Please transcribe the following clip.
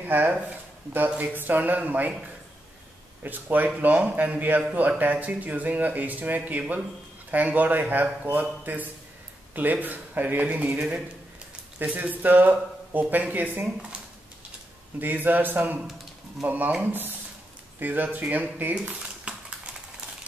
Have the external mic. It's quite long and we have to attach it using a HDMI cable. Thank God I have got this clip. I really needed it. This is the open casing. These are some mounts. These are 3M tapes.